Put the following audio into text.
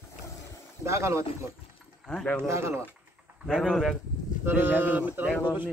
Bag हलवा तिथनं. Bag हलवा. तर मित्रांनो, बघू.